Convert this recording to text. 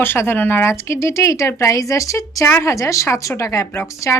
অসাধারণ। আর আজকের ডেটে এটার প্রাইস আসছে 4700 টাকা অ্যাপ্রক্স।